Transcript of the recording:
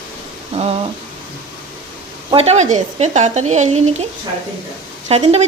ও, কয়টা বাজে আজকে? তাড়াতাড়ি আইলি নাকি? 3:30। 3:30।